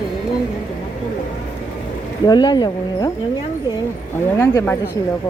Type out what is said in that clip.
영양제 한대 맞고. 열 나려고 해요? 영양제. 영양제 맞으시려고.